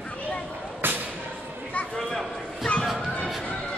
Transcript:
Your left.